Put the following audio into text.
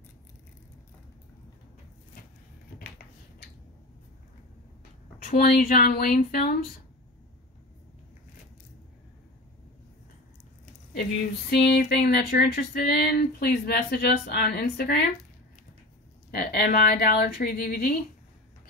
20 John Wayne films. If you see anything that you're interested in, please message us on Instagram at MI Dollar Tree DVD.